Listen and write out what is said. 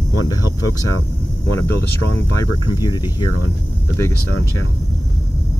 Wanting to help folks out, want to build a strong, vibrant community here on the Vegas Don channel.